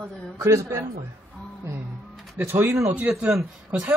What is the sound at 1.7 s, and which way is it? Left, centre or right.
Music, right.